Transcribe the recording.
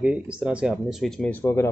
इस तरह से आपने स्विच में इसको अगर।